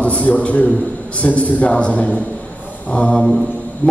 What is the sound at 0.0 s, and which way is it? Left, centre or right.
A man's voice, left.